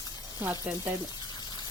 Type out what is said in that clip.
ಮತ್ತೆಂತ ಇಲ್ಲ.